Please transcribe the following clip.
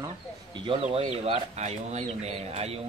Y yo lo voy a llevar a donde hay un